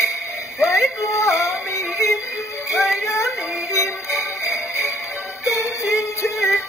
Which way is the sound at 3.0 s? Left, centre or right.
Left.